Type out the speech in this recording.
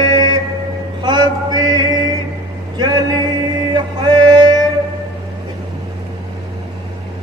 खफी जली है।